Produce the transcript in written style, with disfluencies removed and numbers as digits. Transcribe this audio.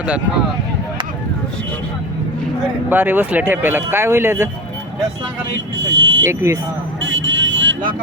बारी बसलं ठेप्याला. काय होईल याचं? 21.